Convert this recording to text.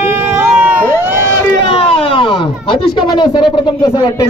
मोरया! आतिश कमाने, सर्वप्रथम कसं वाटतंय?